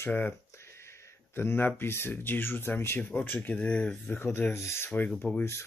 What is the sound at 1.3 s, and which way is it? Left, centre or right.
Speech, left.